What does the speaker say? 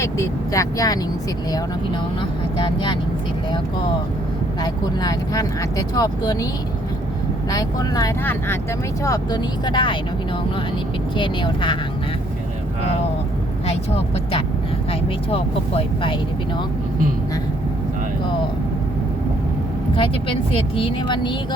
ขเด็ดจากย่าหนิงเสร็จแล้วเนาะพี่น้องเนาะอาจารย์ย่าหนิงเสร็จแล้วก็หลายคนหลายท่านอาจจะชอบตัวนี้นะหลายคนหลายท่านอาจจะไม่ชอบตัวนี้ก็ได้เนาะพี่น้องเนาะอันนี้เป็นแค่แนวทางนะ แค่แนวทาง ก็ใครชอบก็จัดนะใครไม่ชอบก็ปล่อยไปนะพี่น้อง อืม นะ ใช่ ก็ใครจะเป็นเศรษฐีในวันนี้ก็